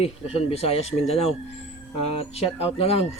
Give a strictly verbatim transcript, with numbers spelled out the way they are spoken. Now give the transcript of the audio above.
Luzon, Visayas, Mindanao. At shout out na lang.